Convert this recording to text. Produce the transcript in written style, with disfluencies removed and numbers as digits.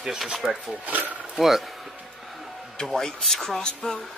Disrespectful. What? Dwight's crossbow?